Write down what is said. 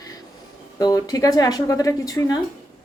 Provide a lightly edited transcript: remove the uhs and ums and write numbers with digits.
তো ঠিক আছে, আসল কথাটা কিছুই না।